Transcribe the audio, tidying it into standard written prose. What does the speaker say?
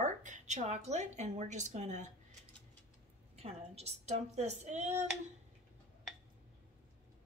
Dark chocolate, and we're just going to kind of just dump this in.